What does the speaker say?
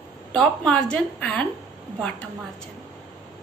Top margin and bottom margin.